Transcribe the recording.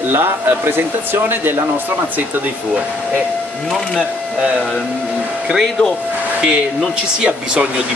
La presentazione della nostra mazzetta dei Flue. Non credo che non ci sia bisogno di